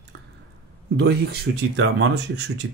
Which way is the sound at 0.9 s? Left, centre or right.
Right.